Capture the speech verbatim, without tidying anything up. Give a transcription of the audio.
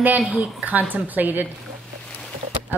And then he contemplated.